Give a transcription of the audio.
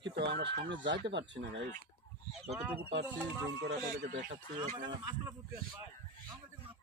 তো আমরা সামনে যাইতে পারছি না গাইস, যতটুকু পারছি জুম করে আপনাদেরকে দেখাচ্ছি। আপনারা।